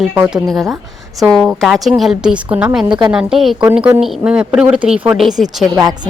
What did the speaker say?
Help అవుతుంది కదా. So catching help తీసుకున్నాం. ఎందుకనంటే కొన్ని కొన్ని మేము ఎప్పుడు కూడా 3-4 డేస్ ఇచ్చేది వ్యాక్సిన్.